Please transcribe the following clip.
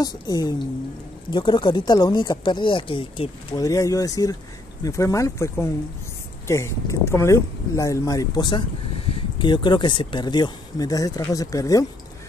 Yo creo que ahorita la única pérdida que podría yo decir me fue mal fue con, que como le digo, la del mariposa, que yo creo que se perdió. Mientras ese trabajo se perdió.